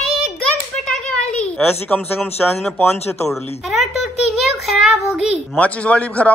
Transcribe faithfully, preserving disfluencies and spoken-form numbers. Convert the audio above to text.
ये गन पटाखे वाली। ऐसी कम से कम शायद ने पांच छह तोड़ ली। अरे टूटी नहीं, खराब होगी। माचिस वाली भी खराब।